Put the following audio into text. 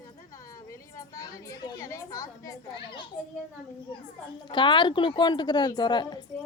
காருக்குள்ள உட்காந்துட்டுக்கிறார் துரை.